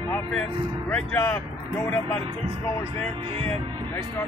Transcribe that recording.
Offense, great job going up by the two scores there at the end. They start.